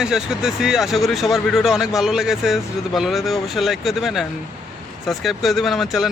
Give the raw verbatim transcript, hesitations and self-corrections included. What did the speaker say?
শেষ করতেছি। আশা করি সবার ভিডিওটা অনেক ভালো লেগেছে। যদি ভালো লাগে অবশ্যই লাইক করে দেবেন অ্যান্ড সাবস্ক্রাইব করে দেবেন আমার চ্যানেল।